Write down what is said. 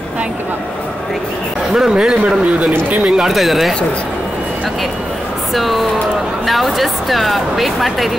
Thank you ma'am. Madam, ಹೇಳಿ madam, ಇದು ನಿಮ್ಮ ಟೀಮ್ ಹೆಂಗೆ ಆಡ್ತಾ ಇದ್ದಾರೆ? ಓಕೆ, ಸೊ ನಾವು ಜಸ್ಟ್ ವೇಟ್ ಮಾಡ್ತಾ ಇದ್ದೀವಿ.